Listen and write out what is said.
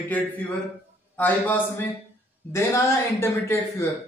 Fever आई बात में। Then आया इंटरमीडिएट फीवर।